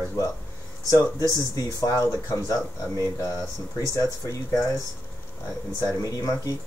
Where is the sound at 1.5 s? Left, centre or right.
Left.